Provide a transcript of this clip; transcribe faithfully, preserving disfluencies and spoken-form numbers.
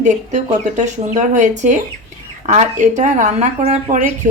দেখতেও কতটা সুন্দর হয়েছে। আর এটা রান্না করার পরে।